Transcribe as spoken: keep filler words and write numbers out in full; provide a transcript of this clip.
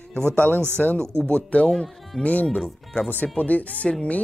Eu vou estar lançando o botão membro, para você poder ser membro.